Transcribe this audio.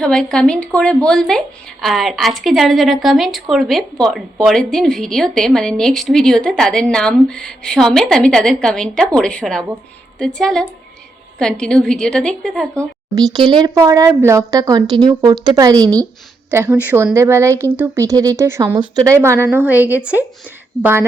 সবাই কমেন্ট করে বলবে। আর আজকে যারা যারা কমেন্ট করবে, পরের দিন ভিডিওতে, মানে নেক্সট ভিডিওতে তাদের নাম সমেত আমি তাদের কমেন্টটা পড়ে শোনাবো। তো চলো, কন্টিনিউ ভিডিওটা দেখতে থাকো। বিকেলের পর আর ব্লগটা কন্টিনিউ করতে পারিনি। তো এখন সন্ধেবেলায় কিন্তু পিঠে টিঠে সমস্তটাই বানানো হয়ে গেছে।